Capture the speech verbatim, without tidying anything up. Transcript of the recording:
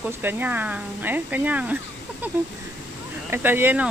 Kenyang, eh kenyang. Está lleno.